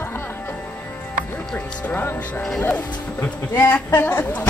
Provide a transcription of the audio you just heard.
You're pretty strong, Sean. Yeah.